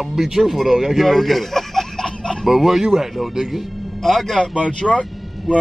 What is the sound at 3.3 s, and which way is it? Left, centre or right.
Speech, centre.